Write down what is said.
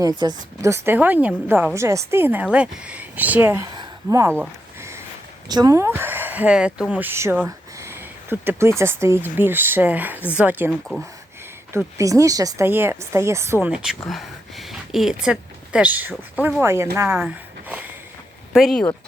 З достиганням, да, вже стигне, але ще мало. Чому? Тому що тут теплиця стоїть більше в затінку. Тут пізніше стає сонечко. І це теж впливає на період.